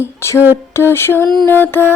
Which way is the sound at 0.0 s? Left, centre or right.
Left.